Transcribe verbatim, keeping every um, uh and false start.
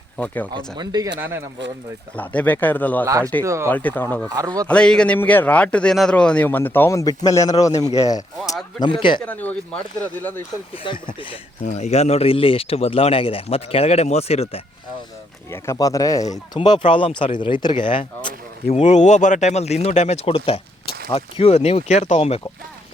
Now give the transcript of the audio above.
Okay okay sir. ಮಂಡಿಗೆ ನಾನೇ number one ರೈತ. ಅಲ್ಲ, ಅದೇ ಬೇಕಾಗಿರೋದಲ್ವಾ, ಕ್ವಾಲಿಟಿ ಕ್ವಾಲಿಟಿ ತೊಗೊಂಡೋಗ್ಬೇಕು. ಅರವತ್ತು. ಅಲ್ಲ, ಈಗ ನಿಮಗೆ ರಾಟದ ಏನಾದರೂ ನೀವು ಮೊನ್ನೆ ತೊಗೊಂಬಂದು ಬಿಟ್ಮೇಲೆ ಏನಾದ್ರು ನಿಮಗೆ ನಂಬಿಕೆ? ನಾನು ಇವಾಗ ಇದು ಮಾಡ್ತಿರೋದಿಲ್ಲ ಅಂದ್ರೆ ಇಷ್ಟೊಂದು ಕಿತ್ತಾಕ್ಬಿಡ್ತಿದ್ದೆ. ಹ್ಮ್, ಈಗ ನೋಡ್ರಿ, ಇಲ್ಲಿ ಎಷ್ಟು ಬದಲಾವಣೆ ಆಗಿದೆ. ಮತ್ತು ಕೆಳಗಡೆ ಮೋಸ ಇರುತ್ತೆ. ಯಾಕಪ್ಪ ಅಂದರೆ ತುಂಬ ಪ್ರಾಬ್ಲಮ್ ಸರ್ ಇದು ರೈತರಿಗೆ. ಈ ಹೂವು ಹೂವು ಬರೋ ಟೈಮಲ್ಲಿ ಇನ್ನೂ ಡ್ಯಾಮೇಜ್ ಕೊಡುತ್ತೆ. ಆ ಕ್ಯೂ ನೀವು ಕೇರ್ ತೊಗೊಬೇಕು.